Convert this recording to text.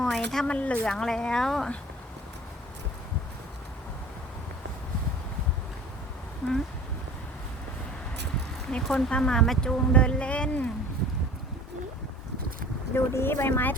อย ถ้ามันเหลืองแล้ว มีคนพาหมามาจูงเดินเล่น ดูดีใบไม้